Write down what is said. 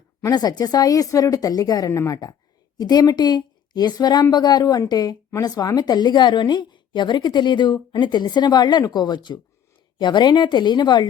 మన సత్యసాయీశ్వరుడి తల్లిగారన్నమాట. ఇదేమిటి ఈశ్వరాంబ గారు అంటే మన స్వామి తల్లిగారు అని ఎవరికి తెలీదు అని తెలిసిన వాళ్ళు అనుకోవచ్చు. ఎవరైనా తెలియని వాళ్ళు.